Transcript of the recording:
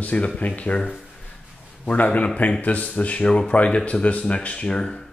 See the pink here. We're not going to paint this this year. We'll probably get to this next year.